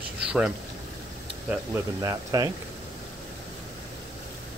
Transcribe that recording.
Shrimp that live in that tank.